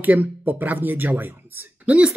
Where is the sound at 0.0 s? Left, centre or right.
Right.